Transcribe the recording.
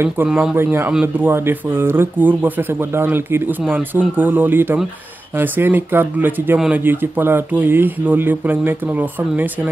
Kon Mame Mbaye Niang am na droit def recours ba fexe ba daanal kii di Ousmane Sonko. Loolu itam seeni kàddu la ci jamono ji ci plateau yi. Loolu lépp nag nekk na loo xam ne.